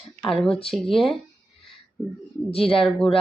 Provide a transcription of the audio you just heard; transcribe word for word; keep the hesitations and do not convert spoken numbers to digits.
আর হচ্ছে গিয়ে জিরার গুঁড়া।